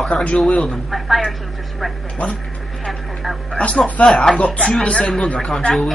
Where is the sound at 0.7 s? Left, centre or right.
Centre.